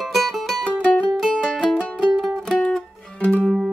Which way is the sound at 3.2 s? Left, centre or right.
Left.